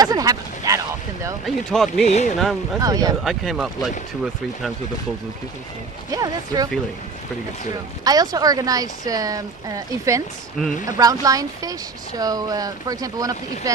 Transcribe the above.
Doesn't happen that often though. And you taught me, and I think I came up like 2 or 3 times with a full Zookeeping. So good Yeah, that's true. feeling. Pretty good feeling. That's true. I also organize events around lionfish. So, for example, one of the events.